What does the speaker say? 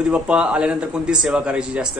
बाप्पा आल्यानंतर कोणती सेवा करायची जास्त?